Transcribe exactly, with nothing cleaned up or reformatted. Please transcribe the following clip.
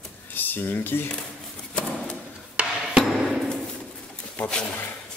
Синенький. Потом.